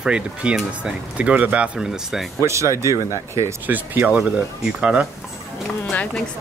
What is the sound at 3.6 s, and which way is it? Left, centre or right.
Speech, right.